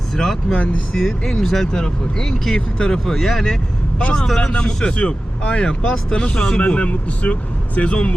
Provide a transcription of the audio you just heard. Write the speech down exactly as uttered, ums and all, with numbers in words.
Ziraat mühendisliğinin en güzel tarafı, en keyifli tarafı. Yani Şu an benden pastanın süsü. mutlusu yok. Aynen, pastanın süsü bu. Şu an benden mutlusu yok. Sezon.